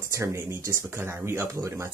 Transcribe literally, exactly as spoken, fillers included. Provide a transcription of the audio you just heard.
To terminate me just because I re-uploaded my